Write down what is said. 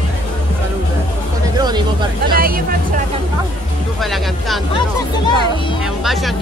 Salute. Con Negroni mo partiamo. Vabbè, io faccio la cantante. Tu fai la cantante, no? È un bacio anche.